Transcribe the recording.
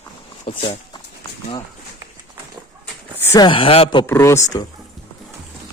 Оце. Це гепа просто.